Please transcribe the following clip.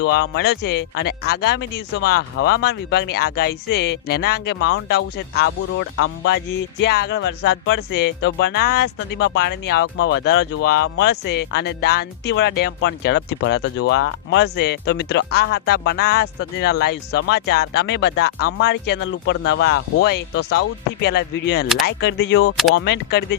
જોવા મળ્યો છે અને આગામી દિવસોમાં હવામાન વિભાગની આગાહી છે એના અંગે માઉન્ટ આબુ સહિત આબુ રોડ, અંબાજી જ્યાં આગળ વરસાદ પડશે તો બનાસ નદીમાં પાણીની આવકમાં વધારો જોવા મળશે અને દાંતીવાડા ડેમ પણ ઝડપથી ભરાતો જોવા મળશે. તો મિત્રો, આ હતા બનાસ નદીના લાઈવ સમાચાર. તમે બધા અમારી ચેનલ ઉપર નવા હોય તો સૌથી પહેલા વિડીયોને લાઈક કરી દેજો, કોમેન્ટ કરી દેજો.